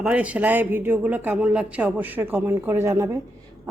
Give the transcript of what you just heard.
আমার এই সেলাইয়ের ভিডিওগুলো কেমন লাগছে অবশ্যই কমেন্ট করে জানাবে।